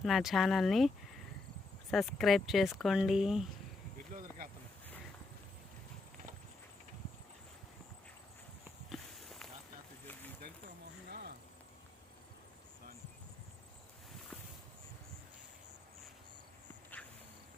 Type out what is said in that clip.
నా ఛానల్ని సబ్స్క్రైబ్ చేసుకోండి.